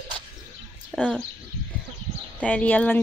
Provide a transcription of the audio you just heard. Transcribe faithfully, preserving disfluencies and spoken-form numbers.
آه تعالي يلا.